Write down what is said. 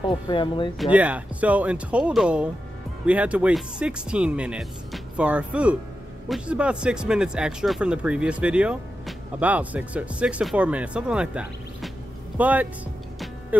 Whole families. Yeah. Yeah, so in total, we had to wait 16 minutes for our food, which is about 6 minutes extra from the previous video. About 6 to 4 minutes, something like that. But it